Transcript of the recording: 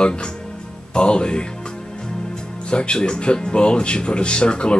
Ollie. It's actually a pit bull, and she put a circle